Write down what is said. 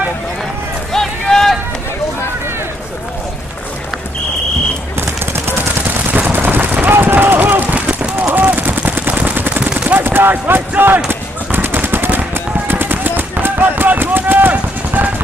Right side, right side! Right, right corner!